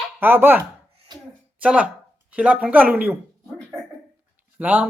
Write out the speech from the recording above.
हा बा, चला, हिला आपण घालून येऊ लांब.